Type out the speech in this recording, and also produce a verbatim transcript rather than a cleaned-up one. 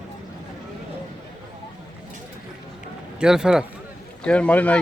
Gel Ferhat. Gel Marina'ya.